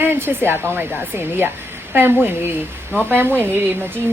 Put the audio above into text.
ချစ်စရာကောင်းလိုက်တာအစင်လေးကပန်းပွင့်လေးတွေနော်ပန်းပွင့်လေးတွေမကြီး။